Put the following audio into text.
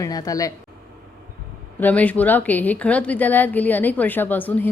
करण्यात आलंय. रमेश बोरावके हे खळद विद्यालयात गेली अनेक वर्षापासून.